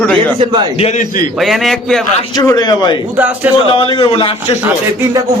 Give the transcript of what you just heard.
দিয়ে দিছেন ভাই? দিয়ে দিছি। ভাই, এনে এক পেয়ার ভাই। 800 টাকা ভাই। উদা 800। কোনো দামাদামি করবো না, 800। আচ্ছা, এই তিনটা খুব।